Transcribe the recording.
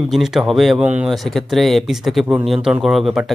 জিনিসটা হবে এবং সেক্ষেত্রে এপিসি থেকে পুরো নিয়ন্ত্রণ করা হবে ব্যাপারটা।